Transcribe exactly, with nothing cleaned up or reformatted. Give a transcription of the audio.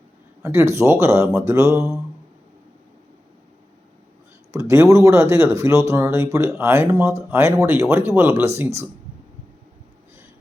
అంటే ఇటు జోకరా మధ్యలో? ఇప్పుడు దేవుడు కూడా అదే కదా ఫీల్ అవుతున్నాడు. ఇప్పుడు ఆయన మాత్రం ఆయన కూడా ఎవరికి వాళ్ళ బ్లెస్సింగ్స్.